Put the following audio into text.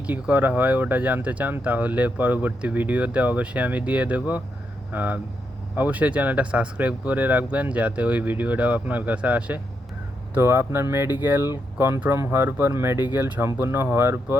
কি করা হয় ওটা জানতে চান, তাহলে পরবর্তী ভিডিওতে অবশ্যই আমি দিয়ে দেব। অবশ্যই চ্যানেলটা সাবস্ক্রাইব করে রাখবেন যাতে ওই ভিডিওটাও আপনার কাছে আসে। তো আপনার মেডিকেল কনফার্ম হওয়ার পর, মেডিকেল সম্পূর্ণ হওয়ার পর।